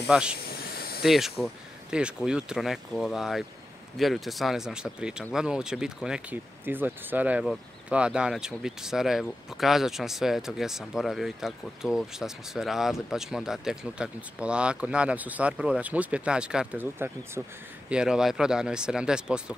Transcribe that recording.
Baš teško, teško jutro neko, ovaj, vjerujte, stvarno ne znam šta pričam. Glavno, ovo će biti ko neki izlet u Sarajevo, 2 dana ćemo biti u Sarajevu, pokazat ću vam sve, eto, gdje sam boravio i tako to, šta smo sve radili, pa ćemo onda tek na utakmicu polako. Nadam se u stvari prvo da ćemo uspjeti naći karte za utakmicu, jer, ovaj, prodano je 70%.